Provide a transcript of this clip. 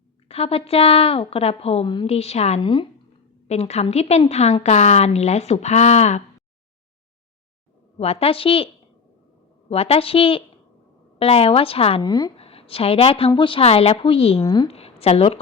ข้าพเจ้า กระผม ดิฉัน เป็นคำที่เป็นทางการและสุภาพ วาตาชิ วาตาชิ แปลว่าฉัน ใช้ได้ทั้งผู้ชายและผู้หญิง จะลด